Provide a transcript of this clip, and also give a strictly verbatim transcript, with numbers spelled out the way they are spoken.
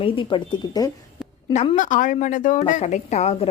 அமைதிப்படுத்திக்கிட்டு நம்ம ஆழ்மனதோட கனெக்ட் ஆகுற.